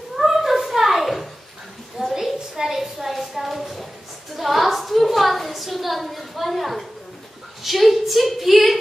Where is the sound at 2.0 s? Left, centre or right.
Centre.